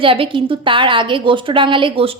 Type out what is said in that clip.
যাবে, কিন্তু তার আগে গোষ্ঠডাঙ্গালে গোষ্ঠ।